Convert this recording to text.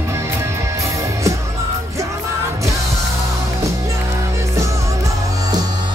Come on, come on, come on. Love is all.